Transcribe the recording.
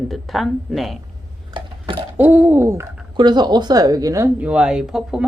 듯한. 네. 오, 그래서 없어요. 여기는 요 아이 퍼프.